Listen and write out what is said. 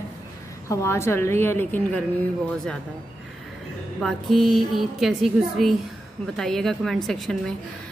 हवा चल रही है लेकिन गर्मी भी बहुत ज़्यादा है। बाकी ईद कैसी गुजरी बताइएगा कमेंट सेक्शन में।